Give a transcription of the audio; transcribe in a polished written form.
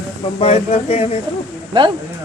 Pambayad lang kay Metro. Nang?